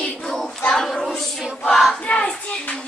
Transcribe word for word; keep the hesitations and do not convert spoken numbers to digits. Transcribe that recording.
Дух там Русью пахнет. Здрасте.